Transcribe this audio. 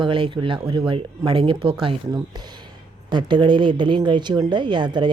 ഓർമ്മകളിലേക്കുള്ള ഒരു മടങ്ങിപ്പോക്കായിരുന്നു. തട്ടുകടയിലെ ഇഡ്ഡലിയും കഴിച്ചുകൊണ്ട് യാത്ര.